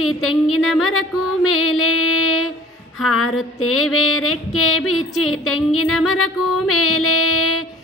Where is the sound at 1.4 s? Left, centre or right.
Left.